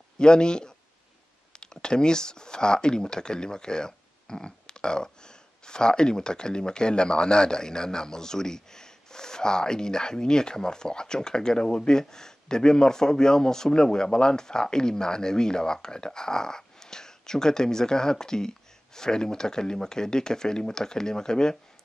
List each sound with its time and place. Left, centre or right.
0.2 s a man's voice: left